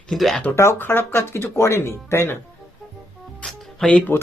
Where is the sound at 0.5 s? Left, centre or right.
Left.